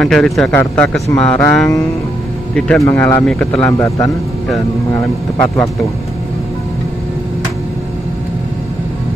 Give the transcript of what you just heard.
Dari Jakarta ke Semarang tidak mengalami keterlambatan dan mengalami tepat waktu.